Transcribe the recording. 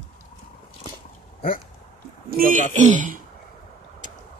Huh?